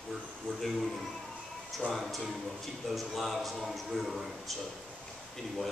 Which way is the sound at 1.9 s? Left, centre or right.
Centre.